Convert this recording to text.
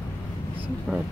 Super.